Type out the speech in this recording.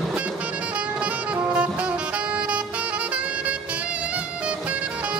(no speech)